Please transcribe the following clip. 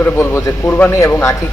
করে বলবো যে কুরবানি এবং আকিকা।